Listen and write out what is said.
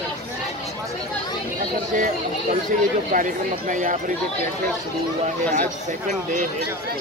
करके कल से ये जो कार्यक्रम अपना यहाँ पर जो ट्रेड फेयर शुरू हुआ है, आज सेकंड डे है।